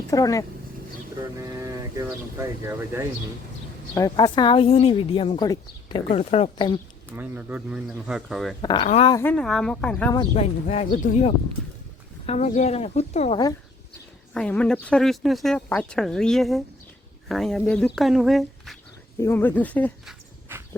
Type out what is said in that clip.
મિત્રોને. મિત્રોને કહેવાનું થાય કે હવે જાય નહીં. હવે પાછા આવી ગયું નહીં વિડીયામાં ઘડીક થોડોક ટાઈમ. મહિનો દોઢ મહિનાનો હક હવે. આ હે ને, આ મકાન હામદભાઈનું હે. આ બધું યો હામદભાઈ હૂતો હે. અહીંયા મંડપ સર્વિસનું છે, પાછળ રહીએ છે, અહીંયા બે દુકાનો છે, એવું બધું છે.